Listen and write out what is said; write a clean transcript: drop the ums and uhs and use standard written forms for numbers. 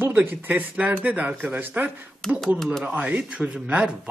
Buradaki testlerde de arkadaşlar bu konulara ait çözümler var.